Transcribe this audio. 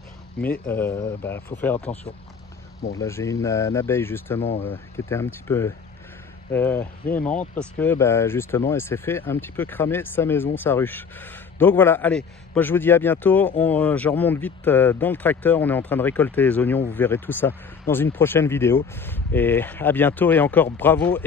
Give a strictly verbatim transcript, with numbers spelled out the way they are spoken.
Mais euh, bah, faut faire attention. Bon, là j'ai une, une abeille justement euh, qui était un petit peu euh, véhémente parce que bah, justement elle s'est fait un petit peu cramer sa maison, sa ruche. Donc voilà, allez, moi je vous dis à bientôt. On, je remonte vite dans le tracteur, on est en train de récolter les oignons, vous verrez tout ça dans une prochaine vidéo. Et à bientôt et encore bravo.